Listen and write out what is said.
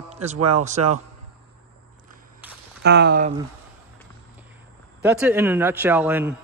as well. So that's it in a nutshell. And